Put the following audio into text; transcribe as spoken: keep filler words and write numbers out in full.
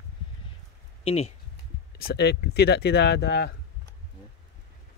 Ini eh, tidak tidak ada.